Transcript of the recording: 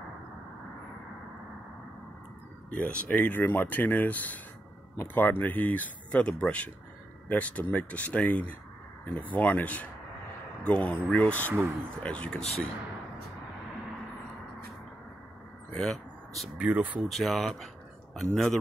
Yes, Adrian Martinez, my partner, he's feather brushing. That's to make the stain and the varnish go on real smooth, as you can see. Yeah, it's a beautiful job. Another